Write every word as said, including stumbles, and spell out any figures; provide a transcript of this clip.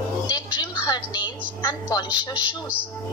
They trim her nails and polish her shoes.